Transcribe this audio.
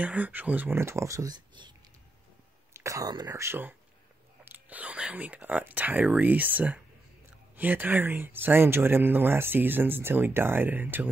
Hershel is 1 of 12, so this is common Hershel. So now we got Tyreese. Yeah, Tyreese. I enjoyed him in the last seasons until he died, until